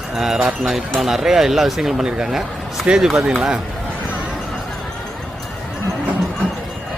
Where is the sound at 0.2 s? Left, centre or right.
Centre.